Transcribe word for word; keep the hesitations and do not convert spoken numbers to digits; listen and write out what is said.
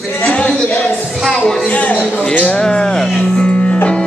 Do you believe that there is power in the name of Jesus? Yeah.